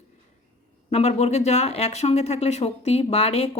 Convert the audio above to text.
Number বর্গের জ, একসঙ্গে থাকলে শক্তি বাড়ে।